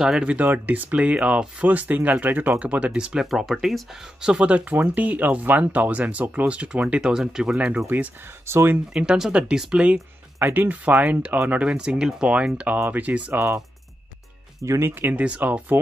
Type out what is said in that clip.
Started with the display. First thing, I'll try to talk about the display properties. So for the 21,000, so close to 20,999 rupees. So in terms of the display, I didn't find not even single point which is unique in this phone.